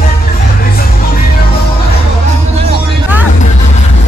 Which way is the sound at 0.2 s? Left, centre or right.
Left.